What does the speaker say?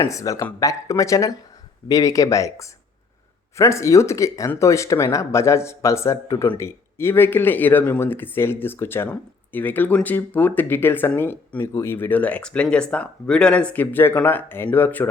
Friends, welcome back to my channel BVK Bikes. Friends, యూత్కి ఎంతో ఇష్టమైన బజాజ్ పల్సర్ 220 ఈ వెహికల్ని ఈరోజు మీ ముందుకి సేల్కి తీసుకొచ్చాను. ఈ వెహికల్ గురించి పూర్తి డీటెయిల్స్ అన్నీ మీకు ఈ వీడియోలో ఎక్స్ప్లెయిన్ చేస్తా. వీడియో అనేది స్కిప్ చేయకుండా ఎండ్ వరకు చూడండి.